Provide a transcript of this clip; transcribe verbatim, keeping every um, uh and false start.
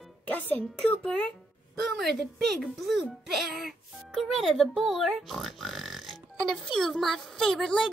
Gus and Cooper, Boomer the big blue bear, Greta the boar, and a few of my favorite Lego.